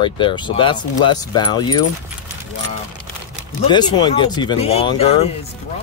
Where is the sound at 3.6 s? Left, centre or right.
Centre.